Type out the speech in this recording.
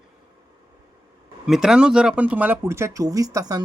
मित्रांनो, जर आपण तुम्हाला पुढच्या 24 तासां